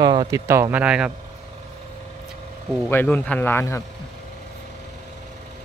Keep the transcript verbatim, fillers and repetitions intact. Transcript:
ก็ติดต่อมาได้ครับ อู่วัยรุ่นพันล้านครับ